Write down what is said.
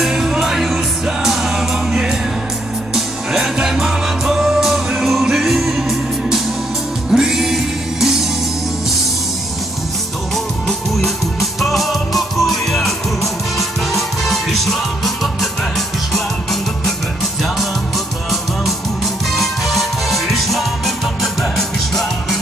Сомневаюся во мне этой молодой луны. З того боку яку, з того боку яку, пішла б до тебе, пішла б до тебе, взяла б кота в. Пішла б до тебе, пішла б.